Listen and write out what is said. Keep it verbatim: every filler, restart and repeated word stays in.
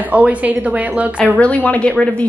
I've always hated the way it looks. I really want to get rid of these.